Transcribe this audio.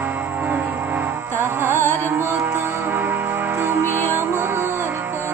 কই তাহার মতো তুমি আমার।